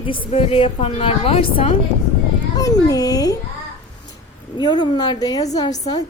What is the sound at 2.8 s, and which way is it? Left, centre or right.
Speech, centre.